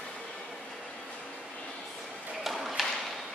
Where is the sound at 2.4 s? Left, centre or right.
Centre.